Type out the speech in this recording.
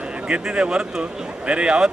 ಗೆದ್ದಿದೆ ಹೊರತು ಬೇರೆ ಯಾವತ್ತೂ.